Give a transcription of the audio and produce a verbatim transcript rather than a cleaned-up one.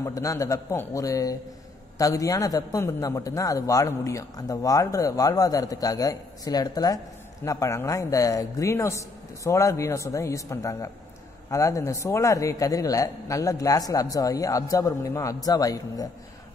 மட்டும்தான் அந்த வெப்பம், ஒரு தகுதியான வெப்பம் இருந்தால் மட்டும்தான் அது வாழ முடியும். அந்த வாழ்கிற வாழ்வாதாரத்துக்காக சில இடத்துல என்ன பண்ணாங்கன்னா இந்த green house, solar green house தான் யூஸ் பண்ணுறாங்க. அதாவது இந்த சோலார் ரே கதிர்களை நல்லா கிளாஸில் அப்சர்வ் ஆகி அப்சார்பர் மூலிமா அப்சர்வ் ஆகிருக்குங்க.